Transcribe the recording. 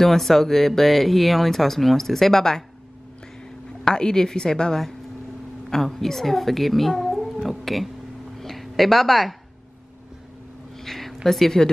Doing so good, but he only talks when he wants to. Say bye-bye. I'll eat it if you say bye-bye. Oh, you said forget me? Okay. Say bye-bye. Let's see if he'll do.